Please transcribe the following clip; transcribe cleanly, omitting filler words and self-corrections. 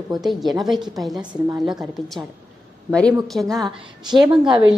పోతే 80కి పైగా సినిమాల్లో కనిపించాడు. మరీ ముఖ్యంగా క్షేమంగా వెళ్ళి.